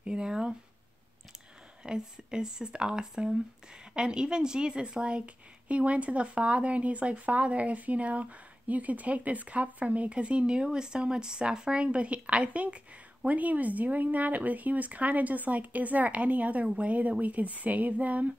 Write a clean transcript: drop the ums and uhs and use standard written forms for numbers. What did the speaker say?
You know? It's just awesome. And even Jesus, like, he went to the Father and he's like, Father, if, you know, you could take this cup from me, because he knew it was so much suffering. But I think when he was doing that, he was kind of just like, is there any other way that we could save them?